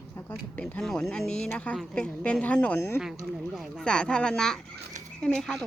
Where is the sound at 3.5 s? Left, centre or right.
Centre.